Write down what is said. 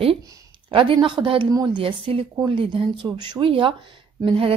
غادي ناخذ هذا ال moule ديال السيليكون اللي دهنته بشوية من هذاك.